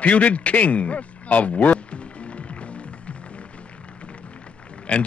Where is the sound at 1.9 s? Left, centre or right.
Left.